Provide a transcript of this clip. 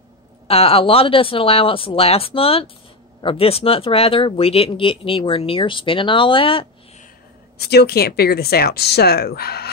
I allotted us an allowance last month, or this month rather. We didn't get anywhere near spending all that. Still can't figure this out. So,